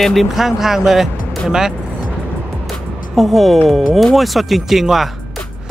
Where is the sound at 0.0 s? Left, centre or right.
Centre.